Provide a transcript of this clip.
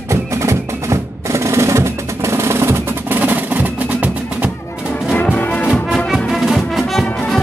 (no speech)